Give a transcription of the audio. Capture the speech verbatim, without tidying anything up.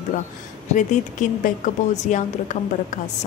Redid kin bekabo ziandra kambarakasa.